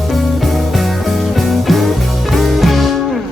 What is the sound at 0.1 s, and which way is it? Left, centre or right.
Music, centre.